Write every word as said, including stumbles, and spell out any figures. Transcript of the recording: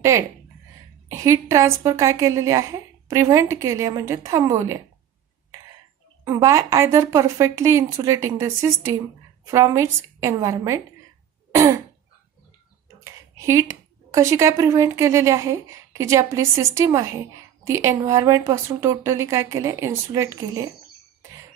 Heat transfer काय केलेली आहे? प्रिव्हेंट केली आहे, म्हणजे थांबवली आहे. By either perfectly insulating the system from its environment. Heat कशी काय प्रिव्हेंट केलेली आहे की जी आपली सिस्टीम आहे ती एन्व्हायरमेंटपासून टोटली काय केले? इन्सुलेट केले.